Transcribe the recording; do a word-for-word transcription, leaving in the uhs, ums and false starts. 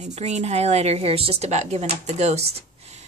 My green highlighter here is just about giving up the ghost.